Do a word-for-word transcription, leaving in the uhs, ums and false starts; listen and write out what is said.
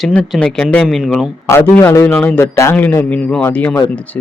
சின்ன சின்ன கெண்டை மீன்களும் அதிக அளவிலான இந்த டேங்லினர் மீன்களும் அதிகமாக இருந்துச்சு.